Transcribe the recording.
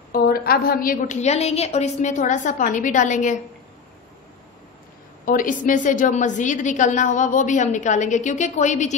और अब हम ये गुठलियाँ लेंगे और इसमें थोड़ा सा पानी भी डालेंगे और इसमें से जो मजीद निकलना हुआ वो भी हम निकालेंगे, क्योंकि कोई भी चीज़।